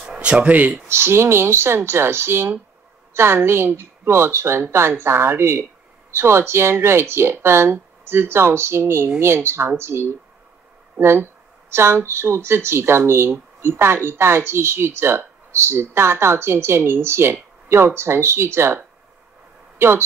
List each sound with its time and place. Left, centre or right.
0.1 s speech: centre
0.8 s speech: right